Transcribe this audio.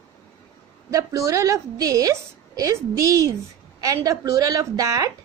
The plural of this is these and the plural of that